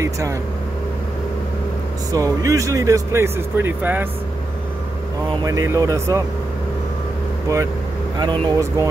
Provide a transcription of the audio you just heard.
Time. So usually this place is pretty fast when they load us up, but I don't know what's going